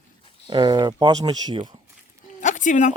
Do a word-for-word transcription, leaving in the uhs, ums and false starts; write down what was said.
Е, паж мечів. Активно.